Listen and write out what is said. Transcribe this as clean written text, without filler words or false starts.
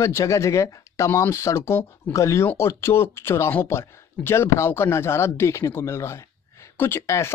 जगह जगह तमाम सड़कों, गलियों और चौक चौराहों पर जल भराव का नज़ारा देखने को मिल रहा है। कुछ ऐसा।